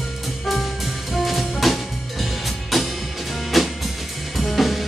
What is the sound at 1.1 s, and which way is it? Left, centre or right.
Music, centre.